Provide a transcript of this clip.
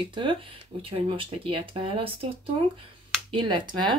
Úgyhogy most egy ilyet választottunk, illetve